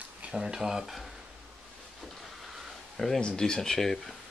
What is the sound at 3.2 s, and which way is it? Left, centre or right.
Speech, centre.